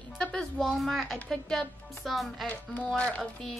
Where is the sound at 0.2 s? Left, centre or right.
Centre.